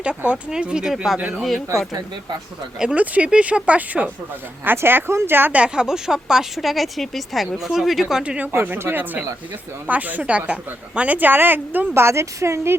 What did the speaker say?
এটা কটনের ভিতরে পাবেন, লিনেন কটন। থাকবে 500 টাকা। এগুলো থ্রি পিস সব 500। 500 টাকা, হ্যাঁ। আচ্ছা, এখন যা দেখাবো সব 500 টাকায় থ্রি পিস থাকবে। Full video continue করবেন, ঠিক আছে? ঠিক আছে। 500 টাকা, মানে যারা একদম বাজেট ফ্রেন্ডলি।